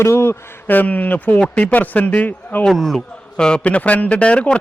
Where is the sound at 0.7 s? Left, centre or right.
Left.